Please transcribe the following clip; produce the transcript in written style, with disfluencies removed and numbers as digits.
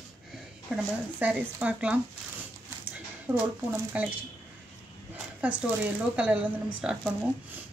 இப்போ நம்ம சாரீஸ் பார்க்கலாம். Role Poonam collection. First ஒரு எல்லோ கலர்லேருந்து நம்ம ஸ்டார்ட் பண்ணுவோம்.